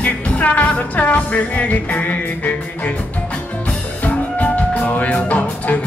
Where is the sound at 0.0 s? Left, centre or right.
Left.